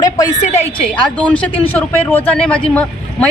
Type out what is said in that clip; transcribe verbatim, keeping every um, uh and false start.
पैसे द्यायचे? आज दोनशे तीनशे रुपये रोजाने माझी म.